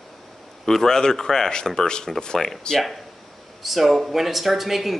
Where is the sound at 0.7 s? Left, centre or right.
Centre.